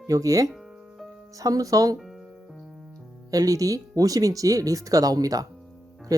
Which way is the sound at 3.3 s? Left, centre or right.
Right.